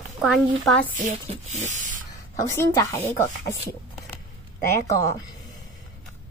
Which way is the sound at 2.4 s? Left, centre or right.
Centre.